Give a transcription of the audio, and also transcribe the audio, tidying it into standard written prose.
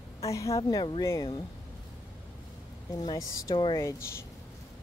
I have no room in my storage.